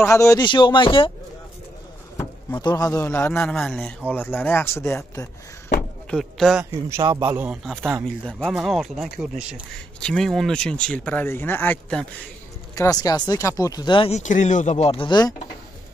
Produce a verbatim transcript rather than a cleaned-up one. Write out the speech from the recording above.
Ходовой ishi yo'qmi, aka? Motor ходовой lari нормальный, holatlari yaxshi deyapti. To'rtta yumshoq balon avtomobilda va mana ortidan ko'rinishi. ikki ming o'n uchinchi yil, пробег ini aytdim. Краска si kapotida и крыло da bor dedi.